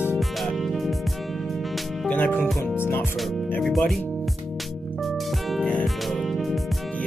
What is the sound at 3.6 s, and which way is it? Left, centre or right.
Speech, centre.